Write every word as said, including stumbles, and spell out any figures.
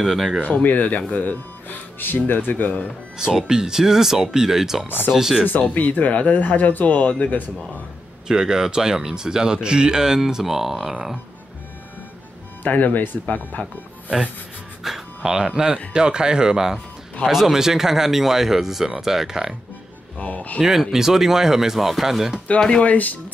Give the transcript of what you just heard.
的那个后面的两个新的这个手臂，其实是手臂的一种嘛，手机械是手臂对啦，但是它叫做那个什么，就有一个专有名词叫做 G N 什么？ Dynames Bakupaku。哎，好了，那要开盒吗？还是我们先看看另外一盒是什么，再来开？哦，因为你说另外一盒没什么好看的。对啊，另外一。